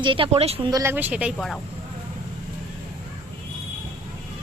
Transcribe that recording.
যেটা পরে সুন্দর লাগবে সেটাই পরাও।